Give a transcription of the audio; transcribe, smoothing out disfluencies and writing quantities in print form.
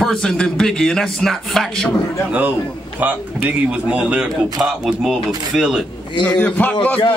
Person than Biggie, and that's not factual. No, Pac, Biggie was more lyrical. Pac was more of a feeling. Yeah, Pac was.